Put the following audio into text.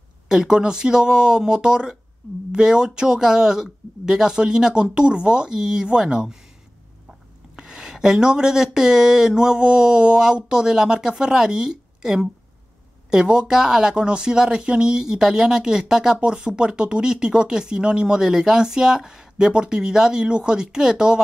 El conocido motor V8 de gasolina con turbo. Y bueno, el nombre de este nuevo auto de la marca Ferrari evoca a la conocida región italiana que destaca por su puerto turístico, que es sinónimo de elegancia, deportividad y lujo discreto.